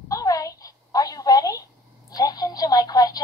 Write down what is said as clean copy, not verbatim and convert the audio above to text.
All right. Are you ready? Listen to my question.